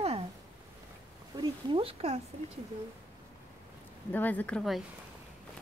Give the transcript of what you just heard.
Ритмушка, смотри, что делает. Давай закрывай.